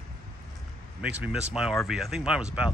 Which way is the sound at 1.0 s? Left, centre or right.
Centre.